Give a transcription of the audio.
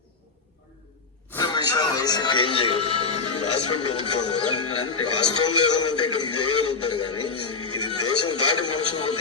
విషయాలు వైసీపీ ఏం చేయగలుగుతుంది? రాష్ట్ర ప్రభుత్వం కదా, రాష్ట్రంలో ఏదైనా ఉంటే ఇక్కడ చేయగలుగుతారు కానీ ఇది దేశం దాటి మనుషులు.